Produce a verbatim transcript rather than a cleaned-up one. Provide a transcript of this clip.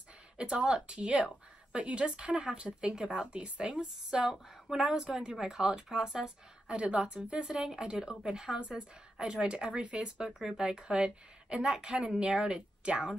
It's all up to you, but you just kind of have to think about these things. So when I was going through my college process, I did lots of visiting, I did open houses, I joined every Facebook group I could, and that kind of narrowed it down.